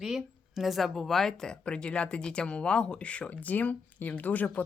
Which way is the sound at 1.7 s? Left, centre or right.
Left.